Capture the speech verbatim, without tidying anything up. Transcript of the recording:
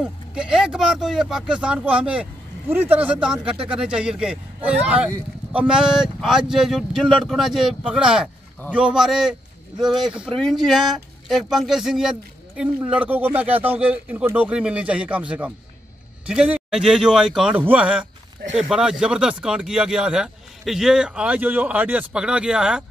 कि एक बार तो ये पाकिस्तान को हमें पूरी तरह से दांत खट्टे करने चाहिए इनके। और, और मैं आज जो जिन लड़कों ने ये पकड़ा है, जो हमारे एक प्रवीण जी हैं, एक पंकज सिंह जी हैं, इन लड़कों को मैं कहता हूं कि इनको नौकरी मिलनी चाहिए कम से कम। ठीक है जी। ये जो आज कांड हुआ है, ये बड़ा जबरदस्त कांड किया गया है। ये आज जो जो R D S पकड़ा गया है।